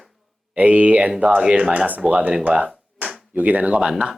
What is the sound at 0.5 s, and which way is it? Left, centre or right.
Speech, right.